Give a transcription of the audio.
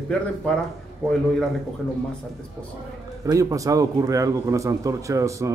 Pierden para poderlo ir a recoger lo más antes posible. El año pasado ocurre algo con las antorchas.